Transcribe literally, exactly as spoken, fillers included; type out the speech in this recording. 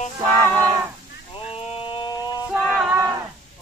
स्वाहा।